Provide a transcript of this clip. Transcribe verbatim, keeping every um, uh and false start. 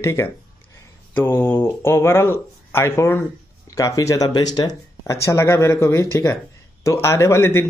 ठीक है। तो ओवरऑल आईफोन काफ़ी ज़्यादा बेस्ट है, अच्छा लगा मेरे को भी, ठीक है। तो आने वाले दिन।